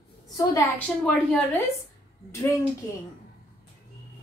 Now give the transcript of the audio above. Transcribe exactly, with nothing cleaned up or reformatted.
So the action word here is drinking.